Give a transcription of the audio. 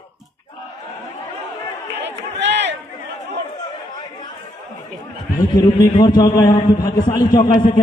भाई के रूप में एक और चौका यहाँ पे, भाग्यशाली चौका इसे।